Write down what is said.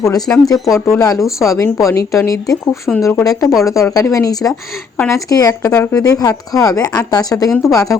বলেছিলাম যে পটল, আলু, সয়াবিন, পনির টনির দিয়ে খুব সুন্দর করে একটা বড় তরকারি বানিয়েছিলাম, কারণ আজকে একটা তরকারি দিয়ে ভাত খাওয়া হবে। আর তার সাথে কিন্তু বাঁধা।